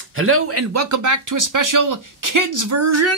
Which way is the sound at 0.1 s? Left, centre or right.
Right.